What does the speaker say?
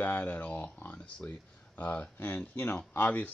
Bad at all, honestly. And, you know, obviously.